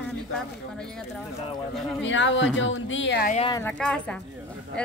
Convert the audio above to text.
A mi papi cuando llega a trabajar. Mira vos, yo un día allá en la casa.